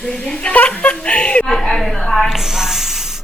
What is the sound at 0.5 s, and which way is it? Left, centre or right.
Speech, left.